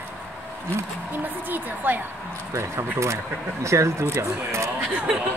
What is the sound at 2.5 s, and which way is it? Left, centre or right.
Speech, right.